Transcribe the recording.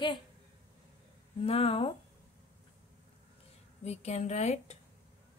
Okay, now we can write.